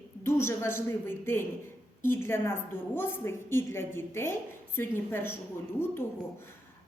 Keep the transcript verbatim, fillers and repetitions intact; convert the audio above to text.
Дуже важливий день і для нас, дорослих, і для дітей. Сьогодні першого лютого.